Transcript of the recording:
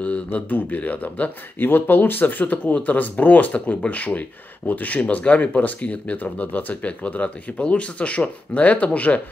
на дубе рядом, да. И вот получится все такой вот разброс такой большой. Вот еще и мозгами пораскинет метров на 25 квадратных. И получится, что на этом уже